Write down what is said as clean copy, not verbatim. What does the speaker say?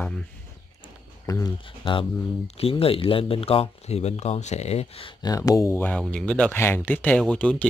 Kiến nghị lên bên con thì bên con sẽ bù vào những cái đợt hàng tiếp theo của chú anh chị.